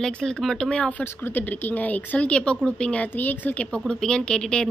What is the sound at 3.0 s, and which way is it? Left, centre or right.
Speech, left.